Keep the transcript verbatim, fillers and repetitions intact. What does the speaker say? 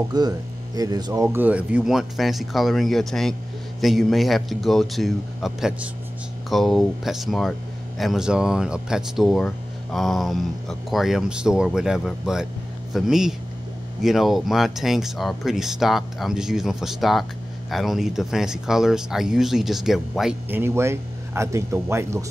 Good. It is all good. If you want fancy color in your tank, then you may have to go to a Petco, PetSmart, Amazon, a pet store, um, aquarium store, whatever. But for me, you know, my tanks are pretty stocked. I'm just using them for stock. I don't need the fancy colors. I usually just get white anyway. I think the white looks